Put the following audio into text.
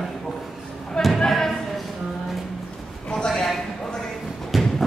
Once again. Once again.